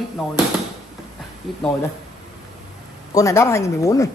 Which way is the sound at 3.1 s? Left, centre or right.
Centre.